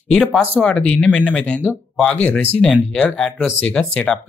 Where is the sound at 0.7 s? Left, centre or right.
Left.